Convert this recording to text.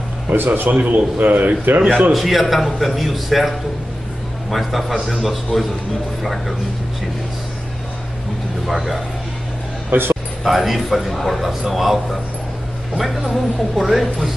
Mas é só nível interno? E a tia está no caminho certo, mas está fazendo as coisas muito fracas, muito tímidas, muito devagar. Mas só... Tarifa de importação alta. Como é que nós vamos concorrer com esse